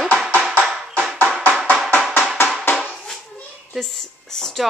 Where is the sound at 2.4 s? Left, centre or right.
Left.